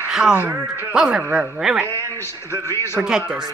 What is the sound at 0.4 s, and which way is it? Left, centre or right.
Speech, right.